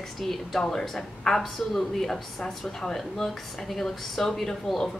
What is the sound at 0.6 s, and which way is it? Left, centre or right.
A woman's voice, centre.